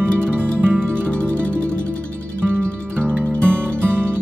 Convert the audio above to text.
(no speech)